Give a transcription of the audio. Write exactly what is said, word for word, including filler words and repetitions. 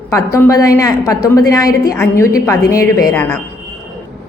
പത്തൊമ്പതിന പത്തൊമ്പതിനായിരത്തി അഞ്ഞൂറ്റി പതിനേഴ് പേരാണ്.